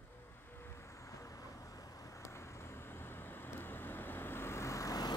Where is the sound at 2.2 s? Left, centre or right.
Left.